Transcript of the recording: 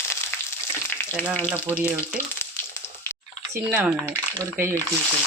இதெல்லாம் நல்லா பொரிய விட்டு சின்ன வெங்காயம் ஒரு கை வெட்டி வச்சுருக்கேன்.